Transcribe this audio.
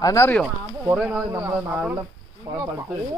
അതിനറിയോ, കുറെ നാൾ നമ്മുടെ നാട്ടിലെ പഴം പഴുത്ത്.